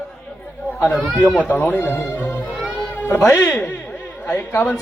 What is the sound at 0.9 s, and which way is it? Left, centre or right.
Speech, centre.